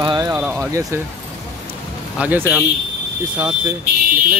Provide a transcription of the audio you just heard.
है और आगे से हम इस हाथ से निकले।